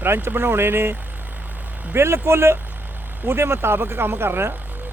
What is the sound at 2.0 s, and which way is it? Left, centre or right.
Speech, right.